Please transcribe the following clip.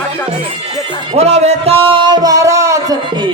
बोला वेताळ महाराज की.